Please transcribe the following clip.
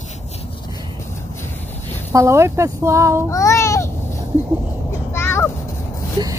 Fala oi, pessoal. Oi. Pessoal.